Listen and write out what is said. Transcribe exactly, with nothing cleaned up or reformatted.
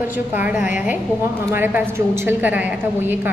जो कार्ड आया है वो हमारे पास जो उछल कर आया था वो ये कार्ड।